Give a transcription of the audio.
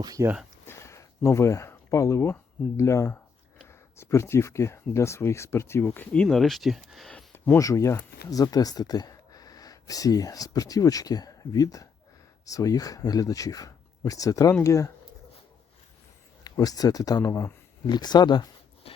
Я нове паливо для спиртівки, для своїх спиртівок. І нарешті можу я затестити всі спиртівочки від своїх глядачів. Ось це Трангія, ось це титанова Ліксада.